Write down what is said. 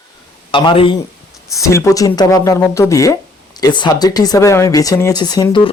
আমার এই শিল্প চিন্তাভাবনার মধ্য দিয়ে এর সাবজেক্ট হিসাবে আমি বেছে নিয়েছি সিন্দুর।